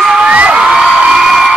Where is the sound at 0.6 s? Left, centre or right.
Centre.